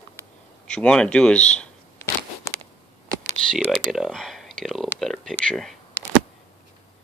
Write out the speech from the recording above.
What you want to do is see if I could get a little better picture.